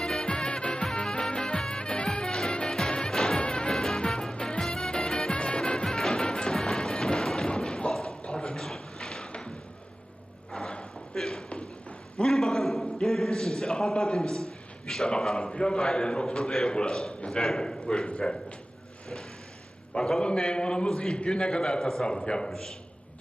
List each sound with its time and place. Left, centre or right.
0.0 s music: centre
3.4 s music: centre
8.2 s a sound: centre
10.5 s a sound: centre
14.8 s a man's voice: centre
17.4 s a man's voice: centre
17.8 s speech: centre
19.9 s a man's voice: centre